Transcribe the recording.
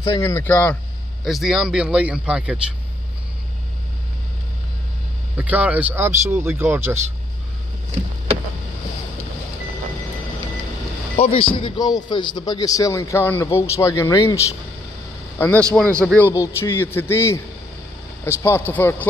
Thing in the car is the ambient lighting package. The car is absolutely gorgeous. Obviously the Golf is the biggest selling car in the Volkswagen range, and this one is available to you today as part of our